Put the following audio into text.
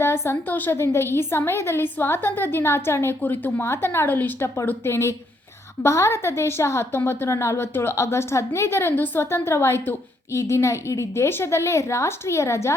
ಸಂತೋಷದಿಂದ ಈ ಸಮಯದಲ್ಲಿ ಸ್ವಾತಂತ್ರ್ಯ ದಿನಾಚರಣೆ ಕುರಿತು ಮಾತನಾಡಲು ಇಷ್ಟಪಡುತ್ತೇನೆ. ಭಾರತ ದೇಶ 1947 ಆಗಸ್ಟ್ 15ರಂದು ಸ್ವತಂತ್ರವಾಯಿತು. ಈ ದಿನ ಇಡೀ ದೇಶದಲ್ಲೇ ರಾಷ್ಟ್ರೀಯ ರಜಾ.